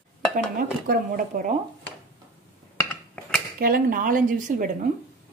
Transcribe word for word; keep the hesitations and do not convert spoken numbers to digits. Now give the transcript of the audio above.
இப்போ நம்ம குக்கரை மூட போகிறோம். கிழங்கு நாலஞ்சு விசில் விடணும்.